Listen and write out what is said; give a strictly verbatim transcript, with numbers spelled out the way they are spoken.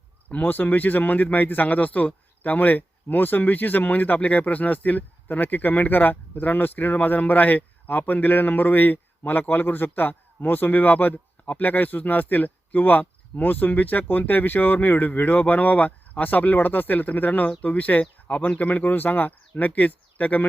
मोसंबीशी संबंधित माहिती सांगत असतो. त्यामुळे मोसंबीशी संबंधित आपले काही प्रश्न असतील तर नक्की कमेंट करा. मित्रांनो, स्क्रीनवर माझा नंबर आहे, आपण दिलेल्या नंबरवरही मला कॉल करू शकता. मोसंबीबाबत आपल्या काही सूचना असतील किंवा मोसंबीच्या कोणत्या विषयावर मी व्हिडिओ व्हिडिओ बनवावा असं आपल्याला वाटत असेल तर मित्रांनो, तो विषय आपण कमेंट करून सांगा. नक्कीच त्या कमेंट.